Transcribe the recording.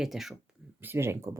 Щоб свіженько було.